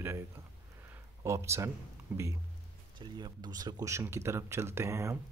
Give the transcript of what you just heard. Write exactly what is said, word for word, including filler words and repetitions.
जाएगा option B. चलिए अब दूसरे क्वेश्चन की तरफ चलते हैं हम।